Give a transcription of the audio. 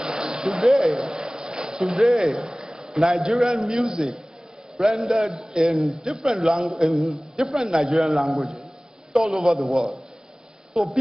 Today, Nigerian music rendered in different Nigerian languages all over the world. So.